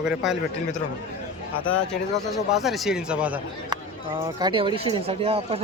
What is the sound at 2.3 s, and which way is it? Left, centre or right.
Speech, centre.